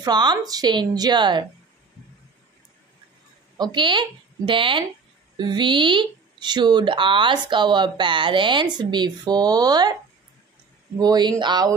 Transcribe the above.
From stranger. Okay, then we should ask our parents before going out.